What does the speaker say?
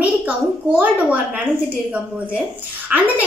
அமெரிக்காவும் கோல்டு வார் நடந்துட்டு இருக்கும்போது அந்த